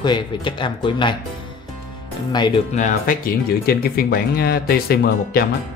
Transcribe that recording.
Khoe về chất âm của em này. Em này được phát triển dựa trên cái phiên bản TCM 100 á.